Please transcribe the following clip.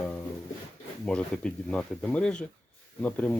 Можете під'єднати до мережі напряму.